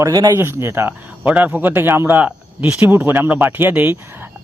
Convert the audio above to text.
Organisation যেটা, ওটার পক্ষ থেকে আমরা ডিস্ট্রিবিউট করি, আমরা বাটিয়া দেই।